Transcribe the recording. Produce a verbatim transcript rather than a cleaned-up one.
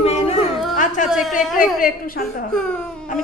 মেয়ে না। আচ্ছা আচ্ছা, একটু একটু একটু একটু শান্ত হও। আমি।